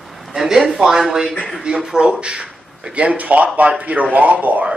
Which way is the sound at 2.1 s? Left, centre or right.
Right.